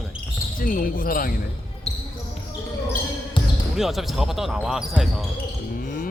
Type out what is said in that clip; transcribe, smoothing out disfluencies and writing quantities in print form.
찐 농구 사랑이네. 우리는 어차피 작업하다가 나와 회사에서.